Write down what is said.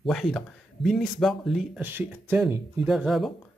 واحدة. بالنسبة للشيء الثاني، إذا غاب.